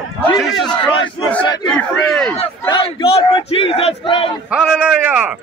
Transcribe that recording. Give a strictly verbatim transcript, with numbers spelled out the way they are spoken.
Jesus Christ will set you free. Thank God for Jesus, friends. Hallelujah.